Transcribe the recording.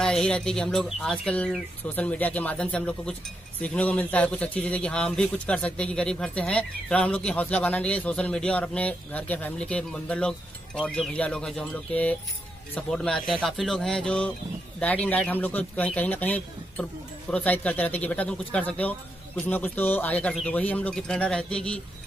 यही रहती है कि हम लोग आजकल सोशल मीडिया के माध्यम से हम लोग को कुछ सीखने को मिलता है, कुछ अच्छी चीज़ें कि हाँ हम भी कुछ कर सकते हैं, कि गरीब घर से हैं, थोड़ा हम लोग की हौसला बनाने के लिए सोशल मीडिया और अपने घर के फैमिली के मेम्बर लोग और जो भैया लोग हैं जो हम लोग के सपोर्ट में आते हैं, काफ़ी लोग हैं जो डायरेक्ट इनडायरेक्ट हम लोग को कहीं कहीं ना कहीं प्रोत्साहित करते रहते हैं कि बेटा तुम कुछ कर सकते हो, कुछ ना कुछ तो आगे कर सकते हो। वही हम लोग की प्रेरणा रहती है कि।